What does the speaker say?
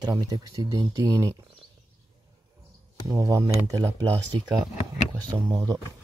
Tramite questi dentini nuovamente la plastica in questo modo.